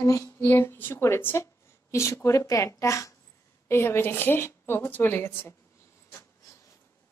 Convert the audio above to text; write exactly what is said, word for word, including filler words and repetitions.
এখানে রিয়ান হিসু করেছে, হিসু করে প্যান্টটা এইভাবে রেখে ও চলে গেছে।